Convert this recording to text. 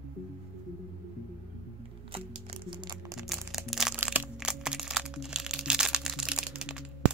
(no speech)